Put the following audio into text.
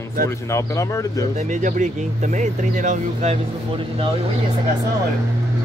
Não for original, pelo amor de Deus. Tem medo de abrir aqui, hein? Também 39 mil km se não for original. E olha essa cação, olha.